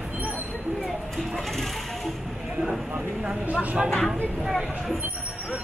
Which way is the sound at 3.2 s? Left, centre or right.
Right.